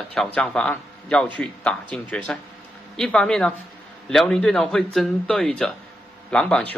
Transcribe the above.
挑战方案，要去打进决赛。一方面呢，辽宁队呢会针对着篮板球。